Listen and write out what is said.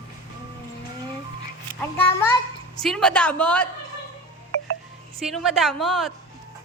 Ang gamot. Sino madamot? Sino madamot?